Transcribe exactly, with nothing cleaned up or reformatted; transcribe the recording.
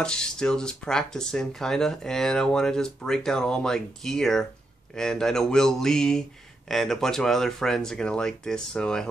Still just practicing, kinda, and I want to just break down all my gear. And I know Will Lee and a bunch of my other friends are gonna like this, so I hope.